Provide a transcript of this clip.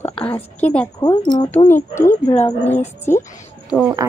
তো আজকে দেখো নতুন একটি ব্লগ নিয়ে এসেছি। তো।